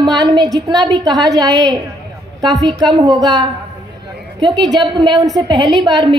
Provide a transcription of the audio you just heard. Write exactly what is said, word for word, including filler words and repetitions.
सम्मान में जितना भी कहा जाए काफ़ी कम होगा, क्योंकि जब मैं उनसे पहली बार मिली।